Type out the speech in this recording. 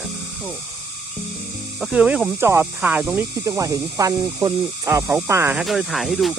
โอ้ ก็คือไม่ผมจอดถ่ายตรงนี้คือจังหวะเห็นควันคนเผาป่าฮะก็เลยถ่ายให้ดู